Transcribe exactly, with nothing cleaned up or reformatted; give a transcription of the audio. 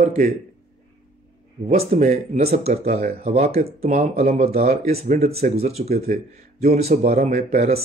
के वस्त में नस्ब करता है। हवा के तमाम अलमबरदार इस विंड से गुजर चुके थे जो उन्नीस सौ बारह में पेरिस।